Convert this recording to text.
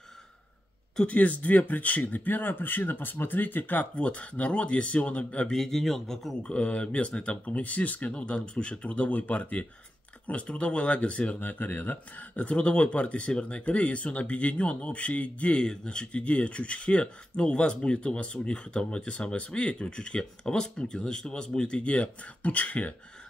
Тут есть две причины. Первая причина, посмотрите, как вот народ, если он объединен вокруг местной там коммунистической, ну в данном случае трудовой партии, как раз трудовой лагерь Северная Корея, да, трудовой партии Северной Кореи, если он объединен общей идеей, значит, идея Чучхе, ну, у вас будет, у них там эти самые свои, эти вот Чучхе, а у вас Путин, значит, у вас будет идея Пучхе.